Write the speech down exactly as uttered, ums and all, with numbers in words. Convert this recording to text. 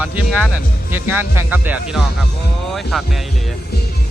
ตอนทีมงานนั่นเฮ็ดงานแข่งกับแดดพี่น้องครับ โอ้ยคักแน่อีหลี